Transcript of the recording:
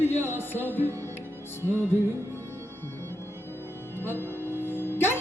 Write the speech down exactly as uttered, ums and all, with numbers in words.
Ya Sabir, Sabir.